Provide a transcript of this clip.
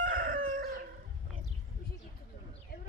Bu şekilde tutun.